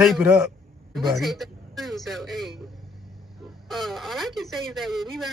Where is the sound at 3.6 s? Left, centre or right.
Centre.